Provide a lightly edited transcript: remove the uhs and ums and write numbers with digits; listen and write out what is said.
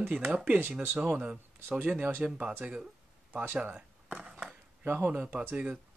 体呢要变形的时候呢，首先你要先把这个拔下来，然后呢把这个。